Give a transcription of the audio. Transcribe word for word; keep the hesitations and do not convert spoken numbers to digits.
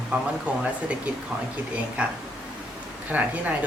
ความมั่นคงและเศรษฐกิจของอังกฤษเองค่ะ ขณะที่นาย